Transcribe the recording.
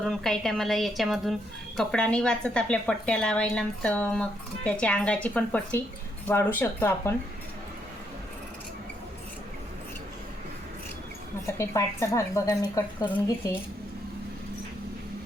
काही टायमाला याच्यामधून कपडा नाही वाचत आपल्या पट्ट्या लावायला, तर मग त्याच्या अंगाची पण पट्टी वाढू शकतो आपण. आता काही पाठचा भाग बघा मी कट करून घेते.